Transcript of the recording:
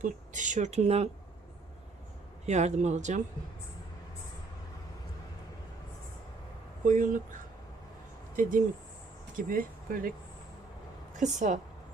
Bu tişörtümden yardım alacağım. Boyunluk dediğim gibi böyle kısa.